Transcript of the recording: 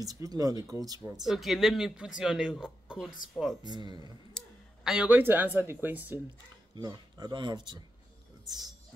Put me on a cold spot. Okay, let me put you on a cold spot. And you're going to answer the question. No, I don't have to. It's